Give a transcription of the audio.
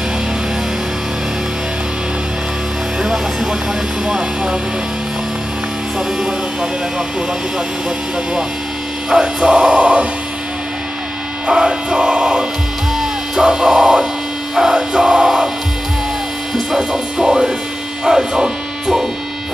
Terima kasih buat kalian semua malam ini. Sampai jumpa dengan kami lain waktu. Lanjut lagi buat kita dua. Anthem! Anthem! Come on! Anthem! This is some stories. Anthem 2.